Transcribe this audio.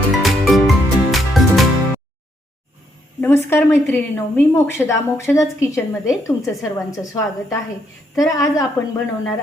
नमस्कार मैत्रिणींनो, मी मोक्षदा, मोक्षदाच किचनमध्ये तुमचं सर्वांचं स्वागत आहे. तर आज आपण बनवणार